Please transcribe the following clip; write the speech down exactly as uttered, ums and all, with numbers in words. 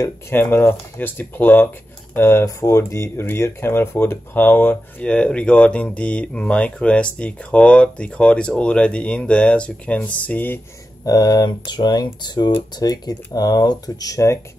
Camera. Here's the plug uh, for the rear camera for the power. Yeah, regarding the micro S D card, the card is already in there, as you can see. I'm trying to take it out to check.